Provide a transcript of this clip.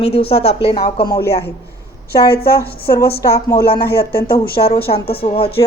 दिवसात आपले नाव कमावले आहे. शाळेचा सर्व स्टाफ मौलाना हे अत्यंत हुशार व शांत स्वभावाचे.